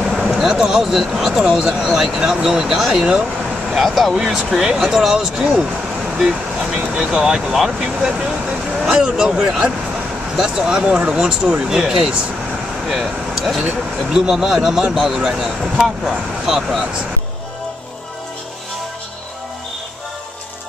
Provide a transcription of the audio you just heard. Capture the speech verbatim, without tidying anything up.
And I thought I was, a, I thought I was a, like an outgoing guy, you know. Yeah, I thought we was creative. I thought I was cool. Dude, I mean, there's like a lot of people that do it. That you I don't know, but I. That's the, I've only heard of one story, one Yeah. case. Yeah, that's And it, it blew my mind. I'm mind boggled right now. Pop Rocks. Pop Rocks.